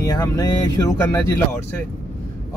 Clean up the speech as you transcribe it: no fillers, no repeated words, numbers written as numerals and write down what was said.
हमने शुरू करना है जी लाहौर से।